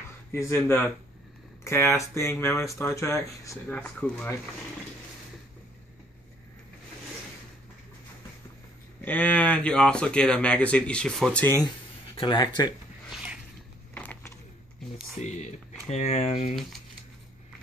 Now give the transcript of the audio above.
He's in the cast thing, remember Star Trek? So that's cool, right? And you also get a magazine issue 14, collected. Let's see, pen.